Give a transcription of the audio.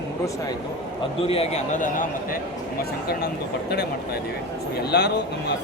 3 ವರ್ಷ ಆಯಿತು. ಅದ್ದೂರಿಯಾಗಿ ಅನ್ನದಾನ ಮತ್ತು ನಮ್ಮ ಶಂಕರಣ್ಣಂದು ಬರ್ತಡೇ ಮಾಡ್ತಾ ಇದ್ದೀವಿ. ಸೊ ಎಲ್ಲರೂ ನಮ್ಮ.